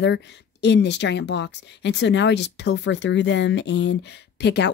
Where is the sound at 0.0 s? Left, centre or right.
Left.